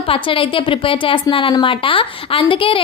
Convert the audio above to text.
పచ్చడి అయితే ప్రిపేర్ చేస్తున్నాను అనమాట. అందుకే.